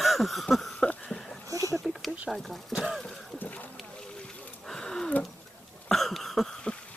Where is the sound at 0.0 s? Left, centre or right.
Centre.